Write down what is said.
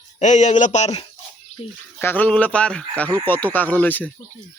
এই এগুলো পার, কাঁকরোলগুলো পার। কাঁকরোল কত কাঁকরোল হয়েছে।